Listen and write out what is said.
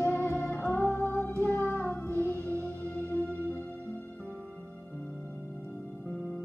Objawi.